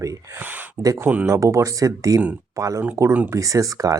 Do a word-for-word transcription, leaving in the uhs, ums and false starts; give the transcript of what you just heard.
দেখুন, নববর্ষের দিন পালন করুন বিশেষ কাজ।